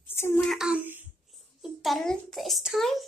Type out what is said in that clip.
Somewhere, better this time.